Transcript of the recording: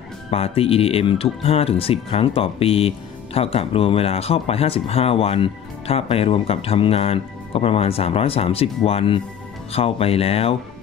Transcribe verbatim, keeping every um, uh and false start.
ปาร์ตี้ อี ดี เอ็ม ทุก ห้าถึงสิบ ครั้งต่อปี เท่ากับรวมเวลาเข้าไป ห้าสิบห้า วัน ถ้าไปรวมกับทำงานก็ประมาณ สามร้อยสามสิบ วัน เข้าไปแล้ว